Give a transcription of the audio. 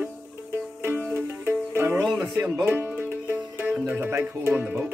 Now we're all in the same boat, and there's a big hole in the boat.